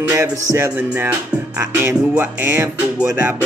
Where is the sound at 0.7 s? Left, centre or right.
Right.